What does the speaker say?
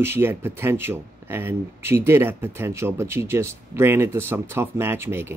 She had potential, and she did have potential, but she just ran into some tough matchmaking.